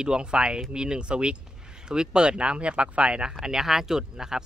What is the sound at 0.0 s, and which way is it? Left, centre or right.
Speech, centre.